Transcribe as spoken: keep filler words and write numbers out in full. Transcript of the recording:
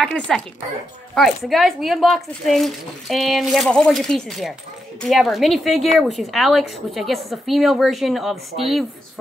Back in a second. Alright, so guys, we unboxed this thing, and we have a whole bunch of pieces here. We have our minifigure, which is Alex, which I guess is a female version of Steve.